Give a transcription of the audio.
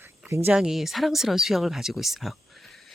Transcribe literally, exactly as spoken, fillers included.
굉장히 사랑스러운 수형을 가지고 있어요.